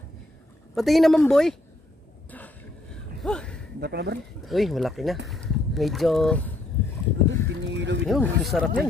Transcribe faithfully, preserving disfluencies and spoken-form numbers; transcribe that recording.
Patingin naman, boy. Dako na, bro. Uy, malaki na. Medyo Kinilaw. Yun, sarap yan.